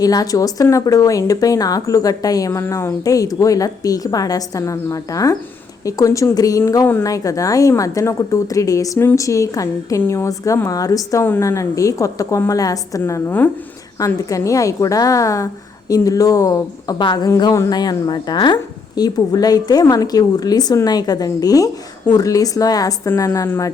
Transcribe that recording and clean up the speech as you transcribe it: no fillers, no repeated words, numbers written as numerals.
ఇలా చూస్తున్నప్పుడు ఎండిపోయిన ఆకులు గట్టా ఏమన్నా ఉంటే ఇదిగో ఇలా పీకి పాడేస్తాను అనమాట. కొంచెం గ్రీన్గా ఉన్నాయి కదా, ఈ మధ్యన ఒక 2-3 డేస్ నుంచి కంటిన్యూస్గా మారుస్తూ ఉన్నానండి, కొత్త కొమ్మలు వేస్తున్నాను. అందుకని అవి కూడా ఇందులో భాగంగా ఉన్నాయన్నమాట. ఈ పువ్వులు అయితే మనకి ఉర్లీస్ ఉన్నాయి కదండి, ఉర్లీస్లో వేస్తున్నాను అనమాట.